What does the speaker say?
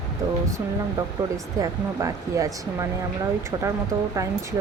তো শুনলাম ডক্টর আসতে এখনও বাকি আছে, মানে আমরা ওই 6টার মতো টাইম ছিল।